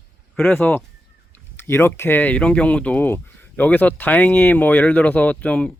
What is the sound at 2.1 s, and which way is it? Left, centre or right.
Speech, left.